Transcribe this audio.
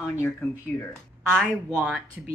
On your computer. I want to be